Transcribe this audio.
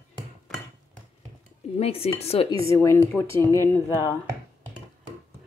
It makes it so easy when putting in the